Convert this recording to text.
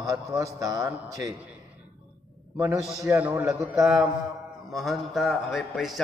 મહત્વ સ્થાન છે. મનુષ્યનું લઘુતા મહાનતા હવે પૈસા.